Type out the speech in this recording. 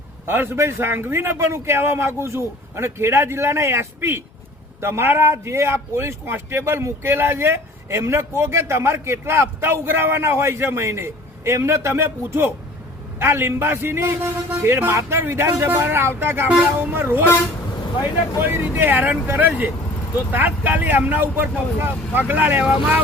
હર્ષભાઈ સાંઘવીને પણ હું કહેવા માંગુ છું અને ખેડા જિલ્લાના એસપી, તમારા જે આ પોલીસ કોન્સ્ટેબલ મૂકેલા છે એમને કહો કે તમારે કેટલા હપ્તા ઉઘરાવાના હોય છે મહિને, એમને તમે પૂછો. આ લિંબાસીની માતર વિધાનસભાના આવતા ગામડાઓમાં રોજ કોઈને કોઈ રીતે હેરાન કરે છે, તો તાત્કાલિક એમના ઉપર પગલાં લેવામાં આવે.